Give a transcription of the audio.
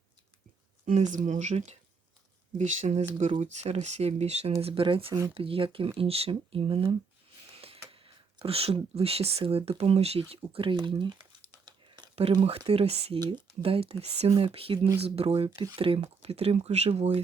Не зможуть, більше не зберуться, Росія більше не збереться ні під яким іншим іменем. Прошу вищі сили, допоможіть Україні перемогти Росію. Дайте всю необхідну зброю, підтримку, підтримку живої.